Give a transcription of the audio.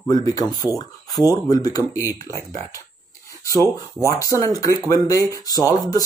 will become 4, 4 will become 8, like that. So Watson and Crick, when they solved the